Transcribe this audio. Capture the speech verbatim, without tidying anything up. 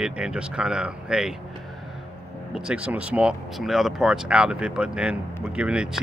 And just kind of, hey, we'll take some of the small, some of the other parts out of it, but then we're giving it to